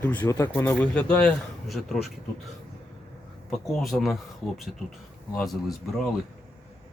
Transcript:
Друзі, отак вона виглядає. Вже трошки тут поковзана. Хлопці тут лазили, збирали.